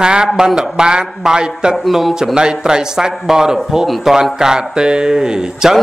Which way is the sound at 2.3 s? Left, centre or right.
Centre.